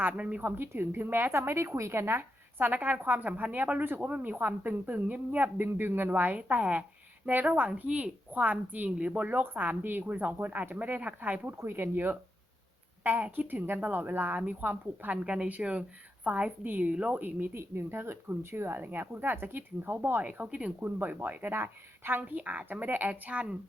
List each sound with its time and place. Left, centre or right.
0.0 s speech: right
11.5 s speech: right
13.2 s a woman's voice: right
13.5 s a woman's voice: right
17.2 s speech: right
17.5 s speech: right
20.5 s speech: right
22.3 s speech: right